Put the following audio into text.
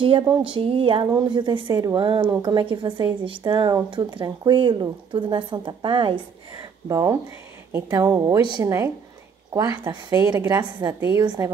Bom dia, alunos do terceiro ano, como é que vocês estão? Tudo tranquilo? Tudo na Santa Paz? Bom, então hoje, né, quarta-feira, graças a Deus, né,